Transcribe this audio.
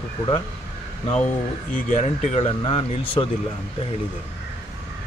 ಕೂಡ ನಾವು ಈ ಗ್ಯಾರಂಟಿಗಳನ್ನು ನಿಲ್ಲಿಸೋದಿಲ್ಲ ಅಂತ ಹೇಳಿದ್ದೇವೆ.